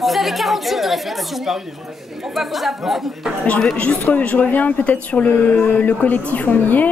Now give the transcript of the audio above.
Vous avez 40 jours de réflexion. On va vous apprendre. Je reviens peut-être sur le collectif On y est.